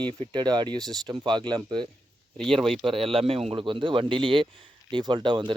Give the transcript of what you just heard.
Fitted audio system, fog lamp, rear wiper எல்லாமே உங்களுக்கு வந்து வண்டியிலேயே டிஃபால்ட்டாக வந்துடுது.